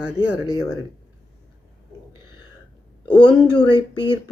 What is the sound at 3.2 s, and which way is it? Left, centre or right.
Speech, centre.